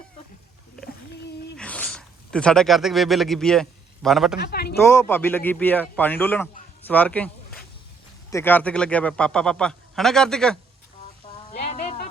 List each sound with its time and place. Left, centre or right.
1.5 s speech: centre
4.4 s speech: left
4.9 s a man's voice: centre
8.3 s a man's voice: centre
11.5 s a sound: left